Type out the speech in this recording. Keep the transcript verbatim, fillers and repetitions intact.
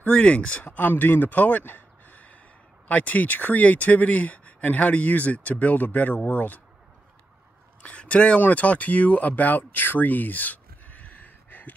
Greetings, I'm Dean the Poet. I teach creativity and how to use it to build a better world. Today I want to talk to you about trees.